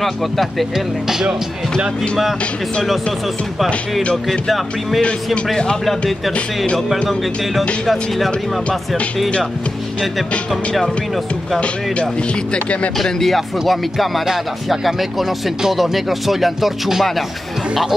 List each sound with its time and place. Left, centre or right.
0.0 s speech: centre
0.7 s speech: centre
5.9 s speech: centre
8.3 s speech: left
12.5 s speech: left
13.0 s speech: centre